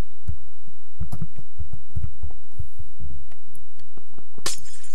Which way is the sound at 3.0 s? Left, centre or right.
Left.